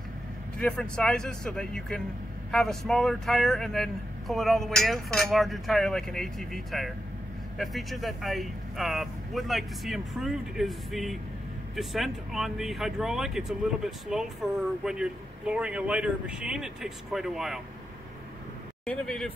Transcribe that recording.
To different sizes so that you can have a smaller tire and then pull it all the way out for a larger tire like an ATV tire. A feature that I would like to see improved is the descent on the hydraulic. It's a little bit slow for when you're lowering a lighter machine. It takes quite a while. Innovative